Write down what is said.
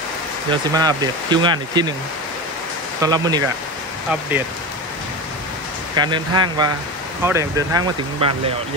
เดี๋ยวสิมาอัปเดตคิวงานอีกทีหนึ่ง สำหรับมื้อนี้ก็อัปเดตการเดินทางว่าเฮาได้เดินทางมาถึงบ้านแล้ว